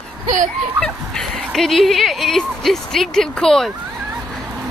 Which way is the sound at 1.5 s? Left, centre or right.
Centre.